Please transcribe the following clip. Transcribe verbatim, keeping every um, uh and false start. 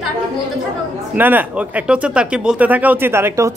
না না, একটা হচ্ছে তারকিব বলতে থাকা উচিত, আর একটা হচ্ছে।